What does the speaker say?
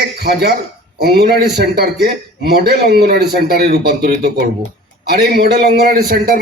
1000 anganwadi সেন্টারকে model anganwadi সেন্টারে রূপান্তরিত করব। আর এই মডেল অঙ্গনওয়াড়ি সেন্টার।